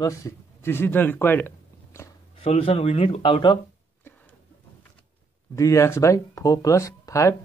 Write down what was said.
Plus c. This is the required solution we need out of dx by 4 plus 5.